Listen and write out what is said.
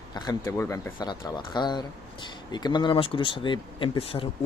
La gente vuelve a empezar a trabajar. Y qué manera más curiosa de empezar.